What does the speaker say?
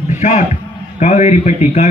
Shot Kaveripatti.